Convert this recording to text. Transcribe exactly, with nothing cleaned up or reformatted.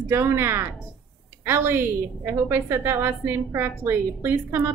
Donat. Ellie, I hope I said that last name correctly. Please come up.